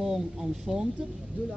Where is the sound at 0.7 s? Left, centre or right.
Centre.